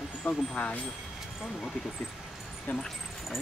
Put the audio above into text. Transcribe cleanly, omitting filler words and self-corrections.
ต้นกุมภานี่ โอ้โหติดใช่ไหม